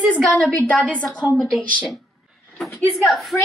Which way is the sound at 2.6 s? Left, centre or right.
Centre.